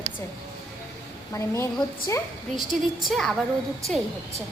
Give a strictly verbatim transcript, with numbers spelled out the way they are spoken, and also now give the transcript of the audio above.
হচ্ছে, মানে মেঘ হচ্ছে, বৃষ্টি দিচ্ছে, আবার রোদ উঠছে, এই হচ্ছে।